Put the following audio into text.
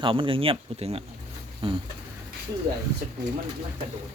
เขามันก็เงียบพูดถึงอ่ะ คือไอ้สกรูมันกระโดด